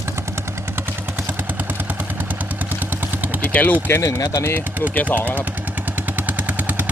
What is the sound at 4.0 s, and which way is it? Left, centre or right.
Speech, left.